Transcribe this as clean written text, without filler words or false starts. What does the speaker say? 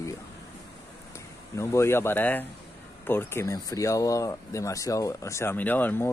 No podía parar porque me enfriaba demasiado. O sea, miraba el móvil.